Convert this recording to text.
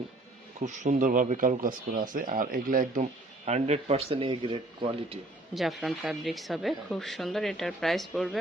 খুব সুন্দরভাবে কারুকাজ করা আছে। আর এগুলা একদম 100% A grade quality. জাফরান ফ্যাব্রিক্স হবে, খুব সুন্দর। এটার প্রাইস পড়বে।